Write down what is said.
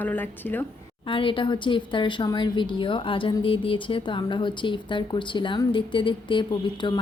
ভালো লাগছিল। আর এটা হচ্ছে ইফতারের সময়ের ভিডিও, আজান দিয়ে দিয়েছে, তো আমরা হচ্ছে ইফতার করছিলাম। দেখতে দেখতে পবিত্র।